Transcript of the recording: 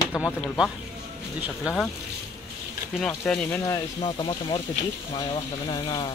طماطم البحر دي شكلها. في نوع تاني منها اسمها طماطم عرف الديك، معايا واحدة منها هنا.